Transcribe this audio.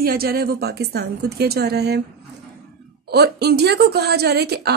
दिया जा रहा है वो पाकिस्तान को दिया जा रहा है और इंडिया को कहा जा रहा है कि।